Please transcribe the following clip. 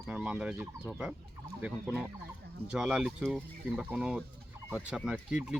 আপনার মান্দারাজি থোকা। দেখুন, কোনো জলা লিচু কিংবা কোনো হচ্ছে আপনার কিড।